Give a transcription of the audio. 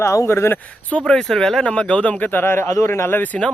அவங்க இருந்துன்னு சூப்பர்வைசர் வேலை நம்ம கௌதமுக்கு தராரு. அது ஒரு நல்ல விஷயம் தான்.